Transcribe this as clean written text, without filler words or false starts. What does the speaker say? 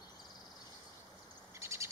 (no speech)